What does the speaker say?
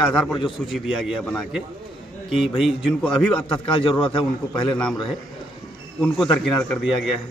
आधार पर जो सूची दिया गया बना के कि भाई जिनको अभी तत्काल ज़रूरत है उनको पहले नाम रहे, उनको दरकिनार कर दिया गया है।